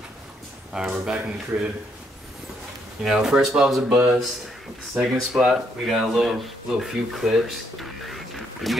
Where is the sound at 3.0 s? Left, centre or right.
Centre.